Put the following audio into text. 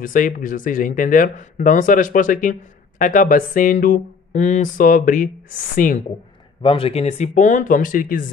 Isso aí, porque vocês já entenderam. Então, nossa resposta aqui acaba sendo 1 sobre 5. Vamos aqui nesse ponto, vamos ter aqui.